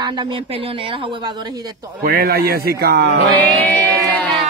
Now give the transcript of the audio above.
Andan bien peleoneros, ahuevadores y de todo. Fue la Jessica.